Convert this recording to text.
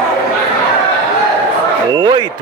Oito.